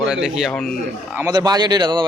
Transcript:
পরে দেখি এখন আমাদের বাজেট এটা দাদা।